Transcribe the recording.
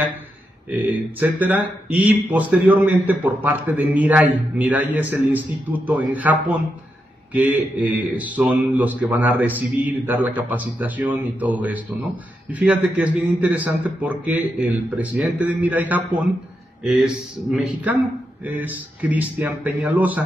Etcétera. Y posteriormente por parte de Mirai. Mirai es el instituto en Japón que son los que van a recibir, dar la capacitación y todo esto, ¿no? Y fíjate que es bien interesante porque el presidente de Mirai Japón es mexicano, es Cristian Peñalosa.